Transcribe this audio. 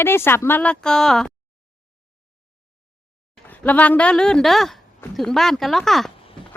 ได้สับมะละกอ ระวังเด้อลื่นเด้อ ถึงบ้านกันแล้วค่ะ